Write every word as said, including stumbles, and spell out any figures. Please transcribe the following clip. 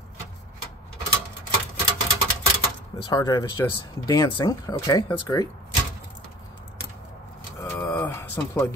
This hard drive is just dancing. Okay, that's great. Uh, let's unplug.